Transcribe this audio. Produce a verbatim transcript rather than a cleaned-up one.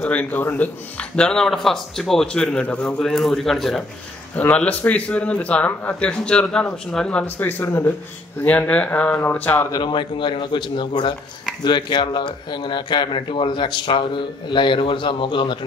Rain cover ഉണ്ട്. ഇതാണ് നമ്മുടെ ഫസ്റ്റ് പൗച്ച് വരുന്നത്. അപ്പോൾ നമുക്ക് ഞാൻ ഊരി കാണിച്ചു തരാം. നല്ല സ്പേസ് വരുന്നുണ്ട്. സാധനം അത്യാവശ്യം ചെറുതാണ്, പക്ഷെ എന്നാലും നല്ല സ്പേസ് വരുന്നുണ്ട്. ഇത് ഞാൻ എന്റെ നമ്മുടെ ചാർജറും മൈക്കും കാര്യങ്ങളൊക്കെ വെച്ചിട്ടുണ്ട്. നമുക്കിവിടെ ഇത് വെക്കാനുള്ള ഇങ്ങനെ ക്യാബിനറ്റ് പോലെ എക്സ്ട്രാ ഒരു ലെയർ പോലെ സംഭവമൊക്കെ തന്നിട്ടുണ്ട്.